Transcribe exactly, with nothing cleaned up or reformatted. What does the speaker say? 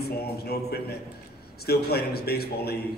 Uniforms, no equipment, still playing in this baseball league.